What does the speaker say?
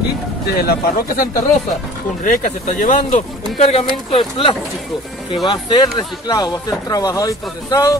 Desde la parroquia Santa Rosa, Conreca se está llevando un cargamento de plástico que va a ser reciclado, va a ser trabajado y procesado.